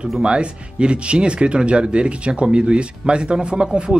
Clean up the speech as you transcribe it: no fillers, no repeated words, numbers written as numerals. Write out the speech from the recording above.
Tudo mais, e ele tinha escrito no diário dele que tinha comido isso, mas então não foi uma confusão.